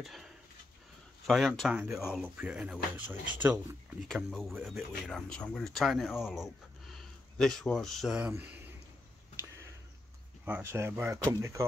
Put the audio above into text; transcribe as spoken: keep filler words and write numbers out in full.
So I haven't tightened it all up yet anyway, so it's still, you can move it a bit with your hand. So I'm going to tighten it all up. This was, um, like I say, by a company called